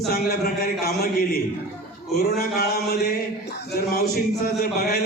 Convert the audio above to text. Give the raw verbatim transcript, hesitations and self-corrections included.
चांगल्या प्रकारे कामं केली. कोरोना काळामध्ये जर मावशींचा जर बघायला.